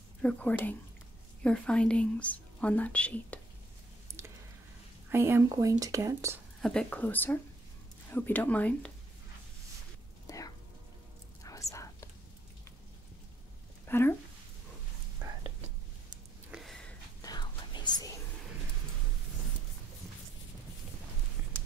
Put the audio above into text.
Recording your findings on that sheet. I am going to get a bit closer. I hope you don't mind. There. How is that? Better? Good. Now let me see.